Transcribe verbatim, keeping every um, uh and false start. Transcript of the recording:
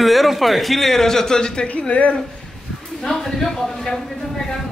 Tequileiro, pai? Tequileiro, eu já tô de tequileiro. Não, cadê meu copo? Eu não quero beber meu carregado.